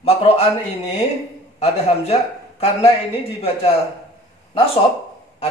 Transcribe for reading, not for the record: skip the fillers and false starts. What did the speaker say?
Makroan ini ada hamzah karena ini dibaca nasab.